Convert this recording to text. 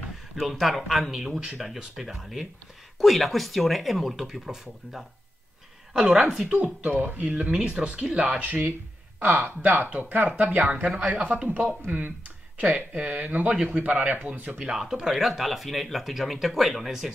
Lontano anni luce dagli ospedali. Qui la questione è molto più profonda. Allora, anzitutto il ministro Schillaci ha dato carta bianca, ha fatto un po', cioè, non voglio equiparare a Ponzio Pilato, però in realtà alla fine l'atteggiamento è quello, nel senso.